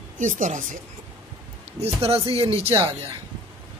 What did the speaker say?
इस तरह से ये नीचे आ गया।